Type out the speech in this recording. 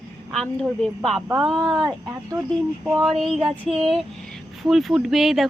আম ধরবে। বাবা, এতদিন পর এই গাছে ফুল ফুটবে।